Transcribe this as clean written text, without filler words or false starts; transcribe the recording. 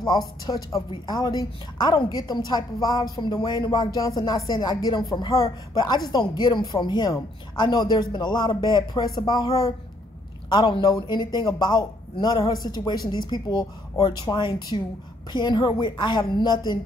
Lost touch of reality. I don't get them type of vibes from Dwayne "The Rock" Johnson. Not saying that I get them from her, but I just don't get them from him. I know there's been a lot of bad press about her. I don't know anything about none of her situations these people are trying to pin her with. I have nothing.